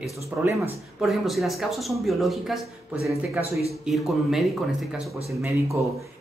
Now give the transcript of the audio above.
Estos problemas. Por ejemplo, si las causas son biológicas, pues en este caso es ir con un médico, en este caso pues el médico.